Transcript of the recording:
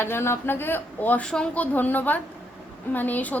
তার জন্য আপনাকে অসংখ্য ধন্যবাদ। মানে।